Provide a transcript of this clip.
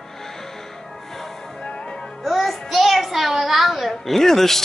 There's stairs on. Yeah, there's.